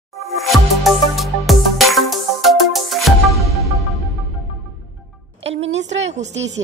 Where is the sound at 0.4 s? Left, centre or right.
Centre.